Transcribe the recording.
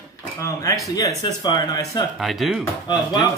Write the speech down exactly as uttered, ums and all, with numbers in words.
Um, actually, yeah, it says Fire and Ice, huh? I do. Uh, I do.